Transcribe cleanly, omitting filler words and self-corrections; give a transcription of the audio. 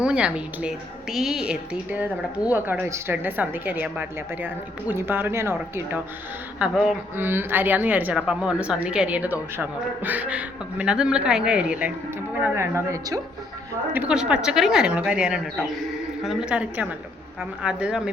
ഞാൻ വീട്ടിലെത്തിയിട്ട് നമ്മുടെ പൂവൊക്കെ അവിടെ വെച്ചിട്ടുണ്ട്. സന്ധ്യയ്ക്ക് അരിയാൻ പാടില്ല. അപ്പം ഞാൻ ഇപ്പോൾ കുഞ്ഞിപ്പാറുവിനെ ഞാൻ ഉറക്കി കേട്ടോ. അപ്പോൾ അരിയാന്ന് വിചാരിച്ചാണ്. അപ്പം അമ്മ പറഞ്ഞു സന്ധ്യയ്ക്ക് അരിയേന്റെ ദോഷമാണെന്ന് പറഞ്ഞു. അപ്പം പിന്നെ അത് നമ്മൾ കായം അരിയല്ലേ, അപ്പോൾ പിന്നെ അത് വേണ്ടാന്ന് വെച്ചു. ഇപ്പോൾ കുറച്ച് പച്ചക്കറിയും കാര്യങ്ങളൊക്കെ അരിയാനുണ്ട് കേട്ടോ. അത് നമ്മൾ കറിക്കാമല്ലോ. അപ്പം അത് അമ്മ.